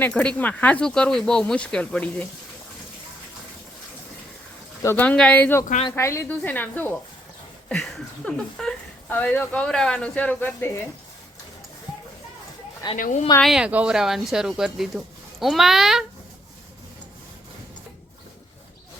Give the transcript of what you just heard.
ઘડીકમાં હાજુ કરવું બહુ મુશ્કેલ પડી જાય. તો ગંગાએ જો ખાઈ લીધું છે ને, આમ જુઓ, હવે જો કવરાવાનું શરૂ કરી દે. અને ઉમા અહીંયા કવરાવાનું શરૂ કરી દીધું. ઉમા.